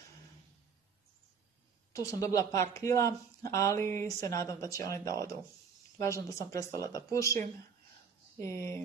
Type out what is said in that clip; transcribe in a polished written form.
Tu sam dobila par kila, ali se nadam da će oni da odu. Važno da sam prestala da pušim i